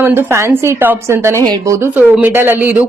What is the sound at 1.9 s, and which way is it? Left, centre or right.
Speech, right.